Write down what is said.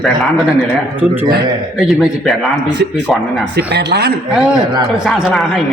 8 ล้านก็นั่นนี่แหละ ได้ยินไหม18 ล้านปีก่อนนั่นน่ะ 18 ล้าน เออเขาสร้างศาลาให้ไง